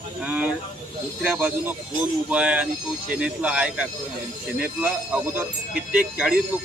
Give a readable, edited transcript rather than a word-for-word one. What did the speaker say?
दुसऱ्या बाजूनं कोण उभा आहे आणि तो सेनेतला आहे का? सेनेतला अगोदर कित्येक 40 लोक.